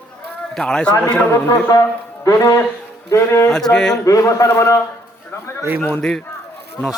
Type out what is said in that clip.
এটা 250 বছরের মন্দির। আজকে এই মন্দির নষ্ট।